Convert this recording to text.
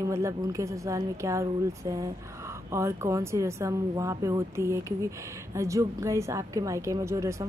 मतलब उनके ससुराल में क्या रूल्स हैं और कौन सी रस्म वहाँ पे होती है, क्योंकि जो गाइस आपके मायके में जो रस्म।